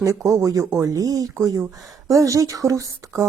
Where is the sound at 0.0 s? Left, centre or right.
Right.